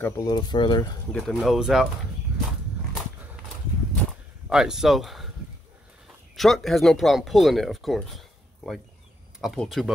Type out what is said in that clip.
Up a little further and get the nose out. All right, so truck has no problem pulling it, of course. Like, I pull two